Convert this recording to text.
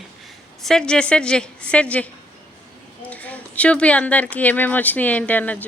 Set చేయి, set చేయి, set చేయి. చూపి అందరికి ఏమేమి వచ్చినాయి ఏంటి అన్నది.